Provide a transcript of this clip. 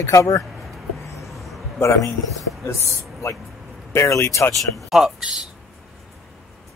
Cover, but I mean, it's like barely touching. Pucks.